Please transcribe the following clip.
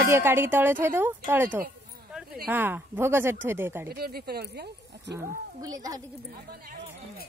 ଟିକେ କାଢିକି ତଳେ ଥୋଇଦବୁ, ତଳେ ଥୋ। ହଁ, ଭୋଗ ସେଠି ଥୋଇଦେ କାଢି। ହଁ।